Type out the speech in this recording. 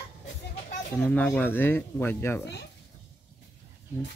Con un agua de guayaba.